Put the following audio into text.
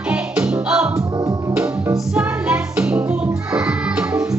E, I, O. Són les 5.